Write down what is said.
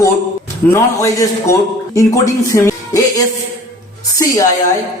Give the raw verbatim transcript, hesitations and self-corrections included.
Code, non O S code, encoding semi A S C I I.